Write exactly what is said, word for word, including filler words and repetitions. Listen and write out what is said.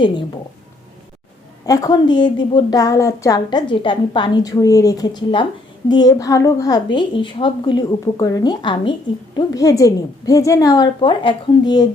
নেব। এখন দিয়ে দিব ডাল আর চালটা, যেটা আমি পানি ঝরিয়ে রেখেছিলাম। দিয়ে ভালোভাবে এই সবগুলি উপকরণই আমি একটু ভেজে নিব। ভেজে নেওয়ার পর এখন দিয়ে।